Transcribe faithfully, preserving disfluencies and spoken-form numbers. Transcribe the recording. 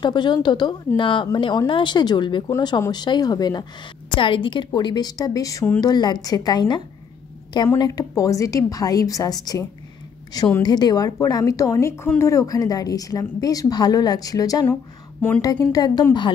পর্যন্ত তো না, মানে অনায়াসে জ্বলবে, কোনো সমস্যাই হবে না। চারিদিকের পরিবেশটা বেশ সুন্দর লাগছে, তাই না? কেমন একটা পজিটিভ ভাইবস আসছে। সন্ধে দেওয়ার পর আমি তো অনেকক্ষণ ধরে ওখানে দাঁড়িয়েছিলাম, বেশ ভালো লাগছিল জানো, মনটা কিন্তু একদম ভালো।